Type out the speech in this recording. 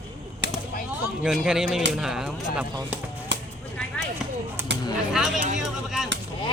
เงินแค่นี้ไม่มีปัญหาสำหรับเขา